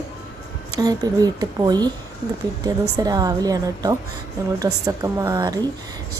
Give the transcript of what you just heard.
അങ്ങനെ പിന്നെ വീട്ടിൽ പോയി. ഇത് പിറ്റേ ദിവസം രാവിലെയാണ് കേട്ടോ. ഞങ്ങൾ ഡ്രസ്സൊക്കെ മാറി.